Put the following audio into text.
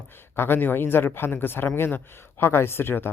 가거니와 인자를 파는 그 사람에게는 화가 있으리로다.